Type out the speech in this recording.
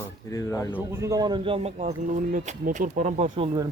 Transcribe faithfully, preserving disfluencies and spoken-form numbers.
Birebir aynı. Çok uzun zaman önce almak lazımdı. Bunun motor paramparça oldu benim.